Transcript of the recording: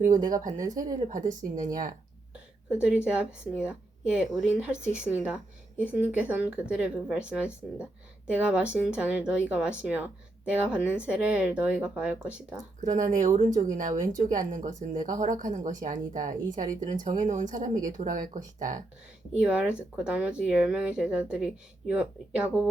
그리고 내가 받는 세례를 받을 수 있느냐? 그들이 대답했습니다. 예, 우린 할 수 있습니다. 예수님께서는 그들에게 말씀하셨습니다. 내가 마시는 잔을 너희가 마시며 내가 받는 세례를 너희가 받을 것이다. 그러나 내 오른쪽이나 왼쪽에 앉는 것은 내가 허락하는 것이 아니다. 이 자리들은 정해 놓은 사람에게 돌아갈 것이다. 이 말을 듣고 나머지 10명의 제자들이 야고보.